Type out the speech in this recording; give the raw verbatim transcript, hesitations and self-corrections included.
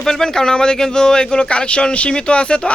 ফেলবেন, কারণ আমাদের কিন্তু এগুলো কালেকশন সীমিত আছে। তো।